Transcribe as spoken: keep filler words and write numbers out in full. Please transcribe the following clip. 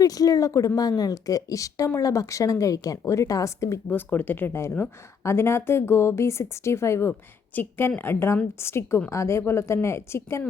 വീട്ടിലുള്ള കുടുംബാംഗങ്ങൾക്ക് ഇഷ്ടമുള്ള ഭക്ഷണം കഴിക്കാൻ ഒരു task big boss കൊടുത്തിട്ടുണ്ടായിരുന്നു. അതിനകത്ത് ഗോബി സിക്സ്റ്റി ഫൈവും ചിക്കൻ ഡ്രം സ്റ്റിക്കും അതേപോലെ തന്നെ ചിക്കൻ.